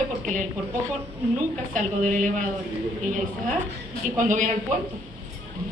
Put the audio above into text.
Porque por poco nunca salgo del elevador. Y ella dice, ah, ¿y cuando viene al puerto?